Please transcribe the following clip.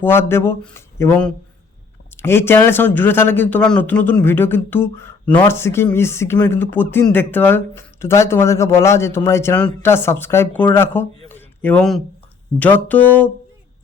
উপহার দেব। এবং এই চ্যানেলের সঙ্গে জুড়ে থাকলে কিন্তু তোমরা নতুন নতুন ভিডিও কিন্তু নর্থ সিকিম, ইস্ট সিকিমের কিন্তু প্রতিদিন দেখতে পাবে। তো তাই তোমাদেরকে বলা যে তোমরা এই চ্যানেলটা সাবস্ক্রাইব করে রাখো এবং যত।